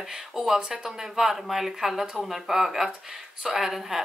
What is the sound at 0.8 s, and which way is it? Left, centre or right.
Speech, centre.